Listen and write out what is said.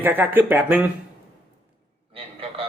คักๆคือ81 เน้นคัก